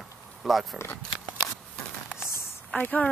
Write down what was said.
Vlog for me. I can't.